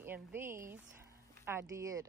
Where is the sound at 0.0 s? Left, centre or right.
Centre.